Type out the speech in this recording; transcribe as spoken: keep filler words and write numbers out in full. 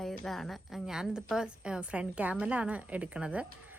ഇതാണ്. ഞാനിതിപ്പോൾ ഫ്രണ്ട് ക്യാമിലാണ് എടുക്കണത്.